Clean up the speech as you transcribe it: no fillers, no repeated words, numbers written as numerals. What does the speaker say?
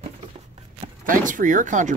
Thanks for your contribution.